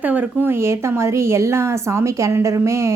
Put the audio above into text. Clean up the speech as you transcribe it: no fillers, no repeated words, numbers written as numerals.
ஏற்ற மாதிரி எல்லா சாமி கேலண்டருமே.